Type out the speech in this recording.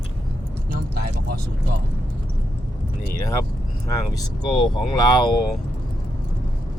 ยอมตายบ่ขอสู้ต่อ นี่นะครับ ห้างวิสโก้ของเรา